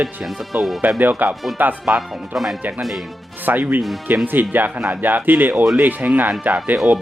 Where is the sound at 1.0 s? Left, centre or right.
Right.